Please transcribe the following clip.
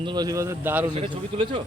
সুন্দর বাজার দারুণ। ছবি তুলেছো?